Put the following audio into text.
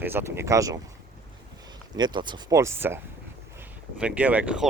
Za to nie każą. Nie to co w Polsce. Węgiełek.